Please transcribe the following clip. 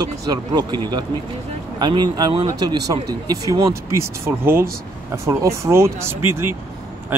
Socks are broken, you got me? I mean, I want to tell you something. If you want piste for holes, for off-road, speedily,